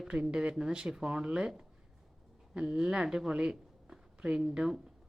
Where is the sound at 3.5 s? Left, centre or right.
Centre.